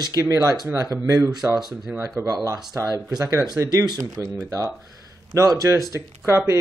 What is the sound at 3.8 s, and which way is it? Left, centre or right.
Speech, right.